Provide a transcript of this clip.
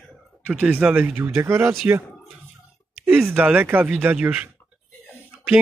Tutaj znaleźć dekoracje i z daleka widać już.